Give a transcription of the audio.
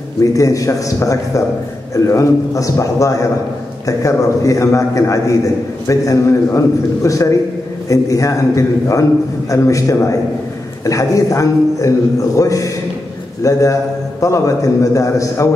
200 شخص فأكثر. العنف أصبح ظاهرة تكرر في أماكن عديدة، بدءا من العنف الأسري انتهاء بالعنف المجتمعي. الحديث عن الغش لدى طلبة المدارس أو